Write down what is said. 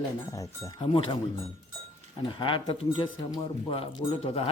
ना. हा मोठा मुलगा आणि हा आता तुमच्या समोर बोलत होता. हा.